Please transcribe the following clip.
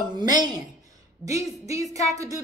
Man, these cock-a-doodle.